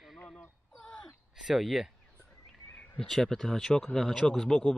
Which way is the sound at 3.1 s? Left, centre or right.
Centre.